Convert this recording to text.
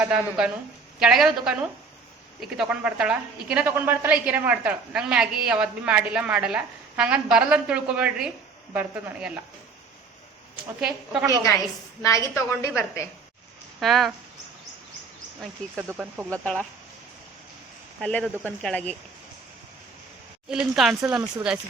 ಅದ ದುಕಾನು ಕೆಳಗದ ದುಕಾನು. ಈಕಿ ತಗೊಂಡ್ ಬರ್ತಾಳ, ಈಕಿನ ತಗೊಂಡ್ ಬರ್ತಾಳ, ಈಕಿನೇ ಮಾಡ್ತಾಳ. ನಂಗೆ ಮ್ಯಾಗಿ ಯಾವತ್ ಭೀ ಮಾಡಿಲ್ಲ, ಮಾಡಲ್ಲ. ಹಂಗಂತ ಬರಲ್ಲ ಅಂತ ತಿಳ್ಕೊಬೇಡ್ರಿ, ಬರ್ತದ ನನಗೆಲ್ಲ. ಓಕೆ, ತಗೊಂಡ್ ಗಾಯ್ಸ್, ಮ್ಯಾಗಿ ತಗೊಂಡು ಬರ್ತೆ. ಹಾ, ಆಕಿ ಈಗ ದುಕಾನ್ಗೆ ಹೋಗ್ಲತ್ತಾಳ. ಅಲ್ಲೇದ ದುಕಾನ್ ಕೆಳಗೆ. ಇಲ್ಲಿಂದ ಕಾಣಿಸಲ್ಲ ಅನಿಸ್ತದ ಗಾಯ್ಸ್.